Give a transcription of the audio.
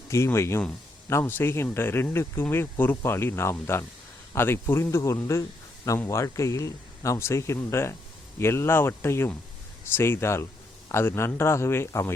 தீமையும் நாம் செய்கின்ற ரெண்டுக்குமே பொறுப்பாளி நாம் தான். அதை புரிந்து கொண்டு நம் வாழ்க்கையில் நாம் செய்கின்ற எல்லாவற்றையும் செய்தால் அது நன்றாகவே அமையும்.